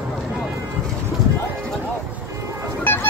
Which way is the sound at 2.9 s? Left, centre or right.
Left.